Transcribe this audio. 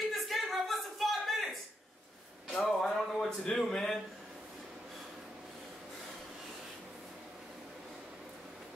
This game, we have less than 5 minutes! No, I don't know what to do, man.